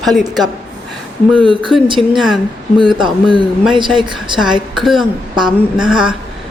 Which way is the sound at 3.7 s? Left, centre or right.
Right.